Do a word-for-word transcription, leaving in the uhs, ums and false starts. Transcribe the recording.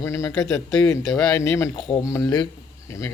พวกนี้มันก็จะตื้น แต่ว่าอันนี้มันคมมันลึกเห็นไหม